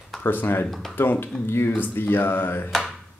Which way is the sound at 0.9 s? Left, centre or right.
Left.